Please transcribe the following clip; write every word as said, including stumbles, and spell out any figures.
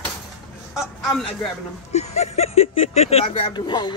Uh, I'm not grabbing them. I grabbed the wrong one.